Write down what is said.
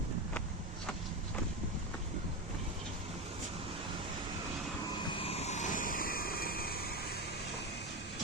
(no speech)